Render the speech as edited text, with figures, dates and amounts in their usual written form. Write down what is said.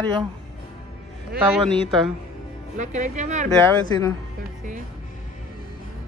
Está bonita. ¿La querés llevar? Vea, vecino. Pues sí.